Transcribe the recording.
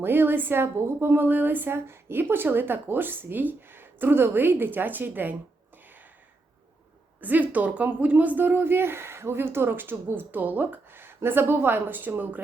Помилися, Богу помолилися і почали також свій трудовий дитячий день. З вівторком будьмо здорові! У вівторок, щоб був толок. Не забуваємо, що ми українці.